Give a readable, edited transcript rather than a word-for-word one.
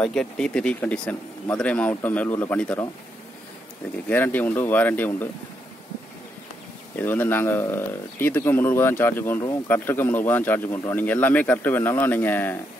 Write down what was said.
பைக்கை teeth recondition Madurai மாவட்டம் மேலூரில் பண்ணித்தரோம். இதுக்கு கேரண்டி உண்டு, வாரண்டி உண்டு. இது வந்து நாங்கள் டீத்துக்கும் 300 ரூபா தான் சார்ஜ் பண்ணுறோம், கட்டுக்கும் 300 ரூபா தான் சார்ஜ் பண்ணுறோம். நீங்கள் எல்லாமே கரெக்டு வேணாலும் நீங்கள்.